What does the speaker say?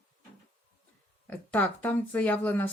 Так, там заявлена.